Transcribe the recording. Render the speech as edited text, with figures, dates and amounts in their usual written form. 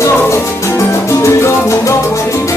Lo juro.